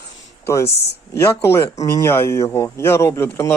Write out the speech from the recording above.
Тобто, я коли міняю його, я роблю дренаж.